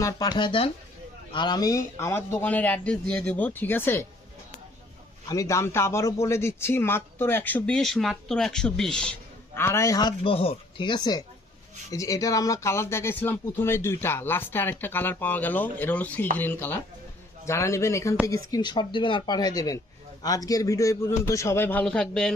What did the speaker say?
আর পাঠিয়ে দেন। আর আমি আমার দোকানের অ্যাড্রেস দিয়ে দেবো, ঠিক আছে? আমি দামটা আবারও বলে দিচ্ছি, মাত্র 120, মাত্র 120, 2.5 হাত বহর, ঠিক আছে? এই যে এটার আমরা কালার দেখাইছিলাম প্রথমে দুইটা, লাস্টে আরেকটা কালার পাওয়া গেল, এটা হলো sea green colour. যারা নেবেন এখান থেকে স্ক্রিনশট দেবেন আর পাঠিয়ে দেবেন। আজকের ভিডিও এই পর্যন্ত, সবাই ভালো থাকবেন।